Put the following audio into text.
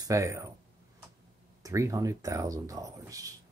Fail. $300,000.